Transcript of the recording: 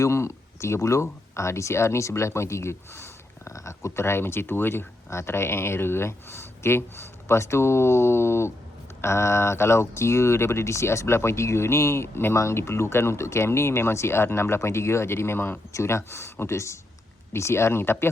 30, DCR ni 11.3. Aku try macam tu aja. Try and error eh. Okay. Lepas tu kalau kira daripada DCR 11.3 ni memang diperlukan untuk cam ni memang CR 16.3, jadi memang cun lah untuk DCR ni. Tapi